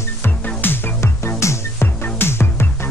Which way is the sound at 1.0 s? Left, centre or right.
Left.